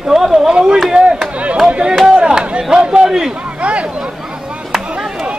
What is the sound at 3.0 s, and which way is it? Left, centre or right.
Speech, centre.